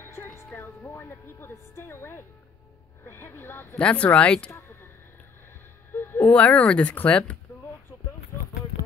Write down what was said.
Church bells warn the people to stay away. The heavy logs That's right. Oh, I remember this clip.